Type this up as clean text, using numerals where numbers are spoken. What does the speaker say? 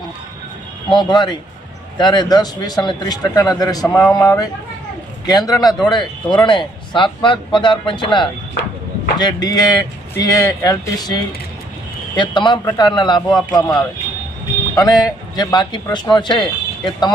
મોંઘવારી ત્યારે 10, 20 અને 30 ટકાના દરે સમાવવામાં આવે. કેન્દ્રના ધોરણે સાતમા પગાર પંચના જે DA, TA, LTC એ તમામ પ્રકારના લાભો આપવામાં આવે અને જે બાકી પ્રશ્નો છે એ તમામ.